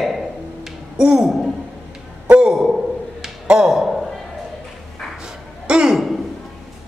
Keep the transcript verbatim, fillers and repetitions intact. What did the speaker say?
U, O, Ɔ, N.